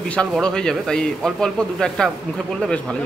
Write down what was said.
বিশাল বড় হয়ে যাবে, তাই অল্প অল্প দুটো একটা মুখে পড়লে বেশ ভালোই।